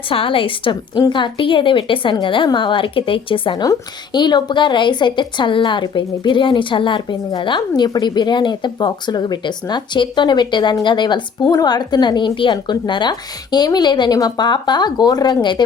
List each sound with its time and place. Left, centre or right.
0.3 s a woman's voice: left
4.1 s a woman's voice: left
7.8 s a woman's voice: left
11.5 s a woman's voice: left